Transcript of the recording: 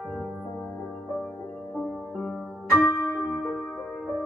(no speech)